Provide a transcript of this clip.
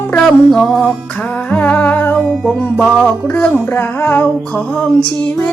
เริ่มงอกขาวบ่งบอกเรื่องราวของชีวิต